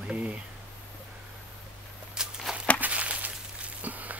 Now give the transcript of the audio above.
Hi.